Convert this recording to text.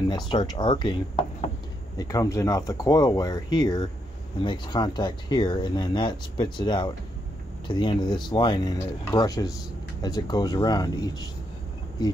That starts arcing, it comes in off the coil wire here and makes contact here, and then that spits it out to the end of this line, and it brushes as it goes around each.